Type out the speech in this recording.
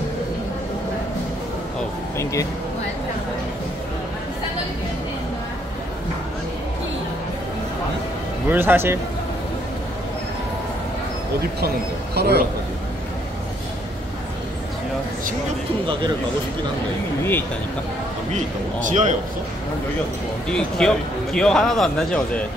어, thank you. 물 사실? 어디 파는데? 팔아야 몰라. 식료품 가게를 가고 싶긴 한데. 위에 있다니까. 아, 위에 있다고? 어. 지하에 없어? 난 여기가 더 좋아. 네 기억 하나도 안 나지 어제?